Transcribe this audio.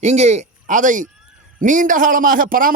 இங்கே அதை நீண்ட காலமாக.